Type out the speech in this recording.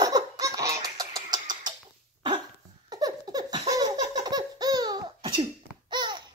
Achoo.